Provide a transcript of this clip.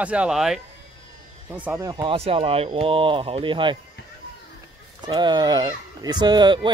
下来，从上面滑下来，哇，好厉害！这你是为。